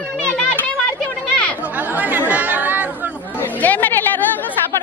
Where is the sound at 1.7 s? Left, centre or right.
Centre.